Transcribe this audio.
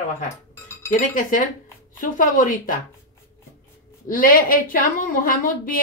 Trabajar. Tiene que ser su favorita. Le echamos, mojamos bien.